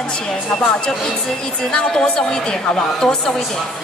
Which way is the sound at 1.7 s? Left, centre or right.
Centre.